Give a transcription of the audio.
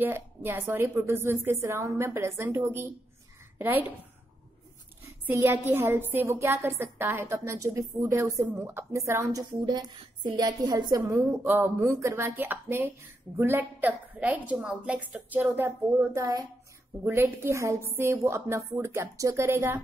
या sorry protozoans के surround में प्रेजेंट होगी, राइट। सिलिया की हेल्प से वो क्या कर सकता है, तो अपना जो भी फूड है उसे अपने सराउंड जो फूड है सिलिया की हेल्प से मूव करवा के अपने गुलेट तक, राइट, जो mouth like structure होता है, पोर होता है, गुलेट की हेल्प से वो अपना फूड कैप्चर करेगा।